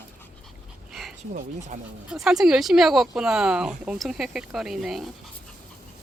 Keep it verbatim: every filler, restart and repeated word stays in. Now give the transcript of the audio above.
친구하고 인사하네. 산책 열심히 하고 왔구나. 엄청 헥헥거리네.